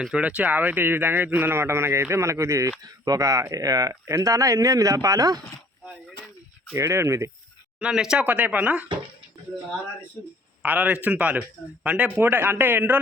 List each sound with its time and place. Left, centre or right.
0.1 s speech: right
1.6 s speech: right
2.8 s speech: right
4.0 s speech: right
6.7 s speech: right
7.8 s speech: centre
8.2 s speech: right
10.6 s speech: right
12.2 s speech: right